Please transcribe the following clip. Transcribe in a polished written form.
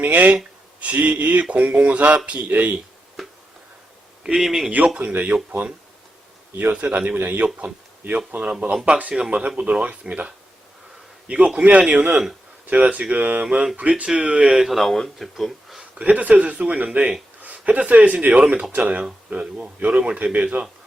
게이밍의 GE004BA gaming 이어폰입니다. 이어폰. 이어셋 아니고 그냥 이어폰. 이어폰을 한번 unboxing 한번 해보도록 하겠습니다. 이거 구매한 이유는 제가 지금은 브리츠에서 나온 제품 그 헤드셋을 쓰고 있는데 헤드셋이 이제 여름에 덥잖아요. 그래가지고 여름을 대비해서.